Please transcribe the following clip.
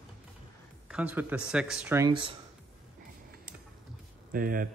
Comes with the 6 strings. The